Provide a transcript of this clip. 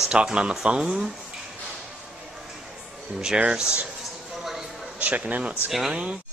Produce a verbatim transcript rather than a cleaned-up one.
Talking on the phone. And Jerris checking in with Scotty.